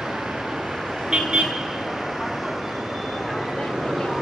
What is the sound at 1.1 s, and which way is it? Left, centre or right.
Vehicle, right.